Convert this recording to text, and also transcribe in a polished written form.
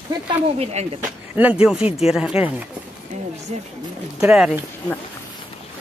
فين الطوموبيل عندك؟ لا نديهم في يدي، راه غير هنا. بزاف. الدراري. لا.